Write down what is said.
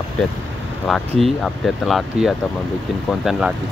Update lagi atau membuat konten lagi.